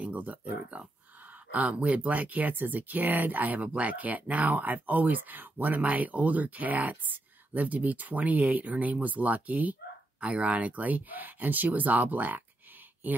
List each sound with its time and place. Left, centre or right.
0.0 s speech: right